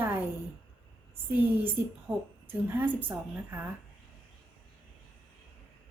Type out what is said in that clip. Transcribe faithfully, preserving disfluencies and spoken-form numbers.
ญ่ สี่สิบหกถึงห้าสิบสอง นะคะ